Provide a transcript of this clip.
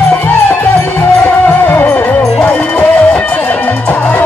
करियो।